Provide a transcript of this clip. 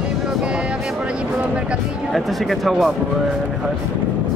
Libro que había por allí por los mercadillos. Este sí que está guapo, el.